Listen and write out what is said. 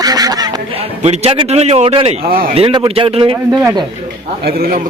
പിടിച്ചാ കിട്ടണില്ല ഓടുകളെ. ഇതിനെന്താ പിടിച്ചാ കിട്ടണേ? എന്താ വേണ്ടേ?